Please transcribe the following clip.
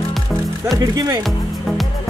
Sir खिड़की में।